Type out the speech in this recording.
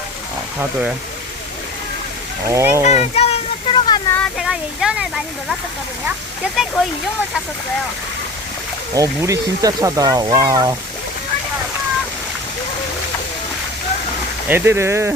아, 파도야. 어. 저기 끝으로 가면 제가 예전에 많이 놀았었거든요. 그때 거의 이 정도 찼었어요. 물이 진짜 차다. 와. 애들은.